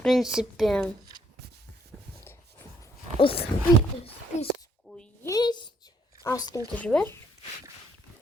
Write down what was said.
Принципе, у списку есть. А с кем ты живешь?